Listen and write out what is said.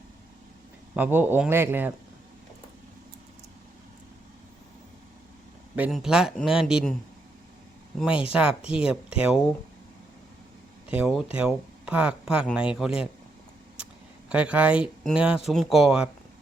มาพบองค์แรกเลยครับ เป็นพระเนื้อดิน ไม่ทราบที่แถวภาคไหนเขาเรียก คล้ายๆเนื้อซุ้มกอครับ